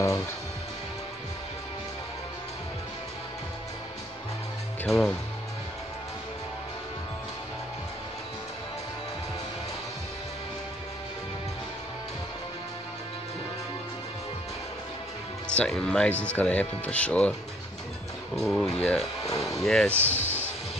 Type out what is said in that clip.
Come on. Something amazing's got to happen for sure. Oh yeah. Oh, yes.